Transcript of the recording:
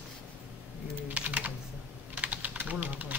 여기 주소가 있어요. 이걸로 바꾸면.